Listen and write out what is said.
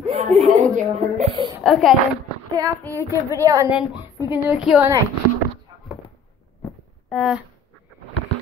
I told you. Okay, then turn off the YouTube video and then we can do a Q&A.